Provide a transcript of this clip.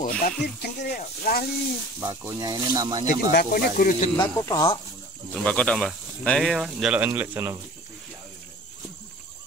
Tapi cengkir lali. Bakonya ini namanya Jadi mbakone guru mbako tok. Mbako tok, Mbah. Nah iya, Mbah, jalokan lek sana, Mbah.